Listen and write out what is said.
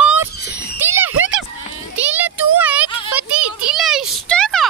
Dille hygger. Dille duer ikke, fordi Dille er i stykker.